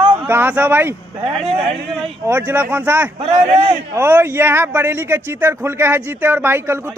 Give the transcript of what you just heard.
कहाँ से हो भाई? और जिला कौन सा है? बरेली। और ये है बरेली के चीतर, खुल के है जीते। और भाई कल को।